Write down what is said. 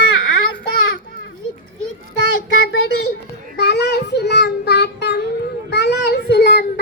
ஆட்ட வித்தை கபடி, பலர் சிலம்பாட்டம், பலர்.